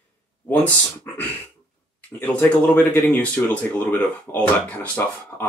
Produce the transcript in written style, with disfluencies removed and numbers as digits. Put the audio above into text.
Once, it'll take a little bit of getting used to, it'll take a little bit of all that kind of stuff.